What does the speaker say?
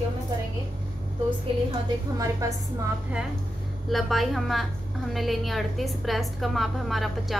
में करेंगे तो उसके लिए हाँ देखो हमारे पास माप है, लंबाई हमने लेनी है 38, ब्रेस्ट का माप हमारा 50।